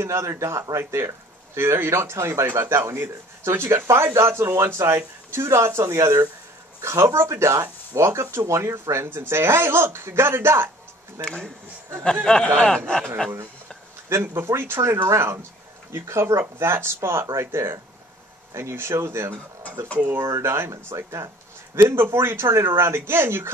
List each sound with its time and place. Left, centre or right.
0.0 s speech: right
11.1 s speech: centre
14.2 s speech: right
20.7 s speech: right
21.9 s speech: right